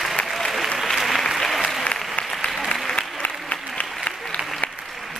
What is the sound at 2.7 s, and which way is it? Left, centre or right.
Applause, left.